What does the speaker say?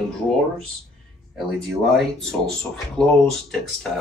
Drawers, LED lights, all soft close, textile.